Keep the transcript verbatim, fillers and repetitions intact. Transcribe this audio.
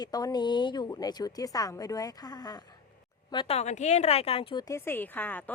ต้นนี้อยู่ในชุดที่ สาม ไว้ด้วยค่ะ มาต่อกันที่รายการชุดที่ สี่ ค่ะ